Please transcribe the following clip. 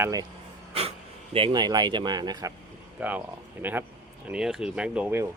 เลย เดี๋ยวหน่อยไลจะมานะครับ ก็เอาออกเห็นไหมครับ อันนี้ก็คือแม็กโดเวล